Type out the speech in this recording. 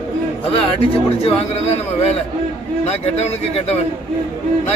அதான் அடிச்சு பிடிச்சி வாங்குறது தான் நம்ம வேலை. நான் கெட்டவனுக்கு கெட்டவன். நான்.